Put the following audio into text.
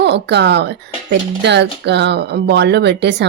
ఒక పెద్ద బౌల్లో పెట్టేసాము.